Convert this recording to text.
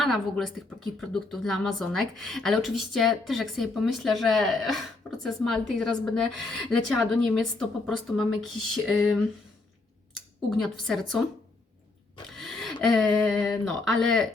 W ogóle z tych takich produktów dla Amazonek, ale oczywiście też jak sobie pomyślę, że wrócę z Malty i zaraz będę leciała do Niemiec, to po prostu mam jakiś ugniot w sercu. No, ale